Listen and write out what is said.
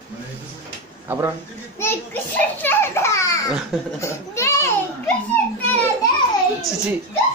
அப்புறம்? சிச்சி.